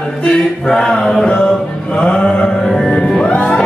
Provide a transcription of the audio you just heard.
Be proud of mine.